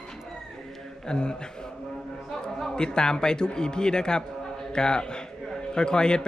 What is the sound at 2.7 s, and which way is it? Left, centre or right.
A man's voice, left.